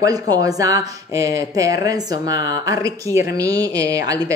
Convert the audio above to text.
Qualcosa per insomma arricchirmi a livello